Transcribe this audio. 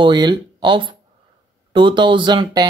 Oil of 2010.